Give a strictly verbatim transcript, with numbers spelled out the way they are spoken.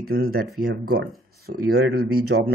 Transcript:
Sequence that we have got. So here it will be job.